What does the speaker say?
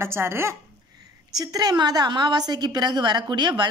படைச்சாரு. சித்திரை மாத அமாவாசைக்கு பிறகு வரக்கூடிய